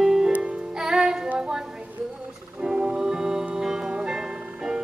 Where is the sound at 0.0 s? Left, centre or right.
Centre.